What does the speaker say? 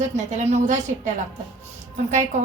नाही, त्याला 9-10 शिट्ट्या लागतात. पण काही.